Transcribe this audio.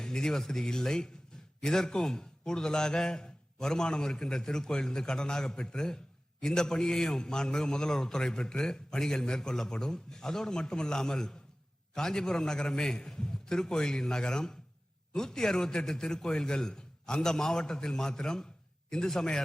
நிதி வசதி இல்லை. இதற்கும் கூடுதலாக வருமானம் இருக்கின்ற திருக்கோயிலிருந்து கடனாக பெற்று இந்த பணியையும் மாண்புமிகு முதல்வர் உத்தரவை பெற்று பணிகள் மேற்கொள்ளப்படும். அதோடு மட்டுமல்லாமல் காஞ்சிபுரம் நகரமே திருக்கோயிலின் நகரம். 168 திருக்கோயில்கள் அந்த மாவட்டத்தில் மாத்திரம் இந்து சமய.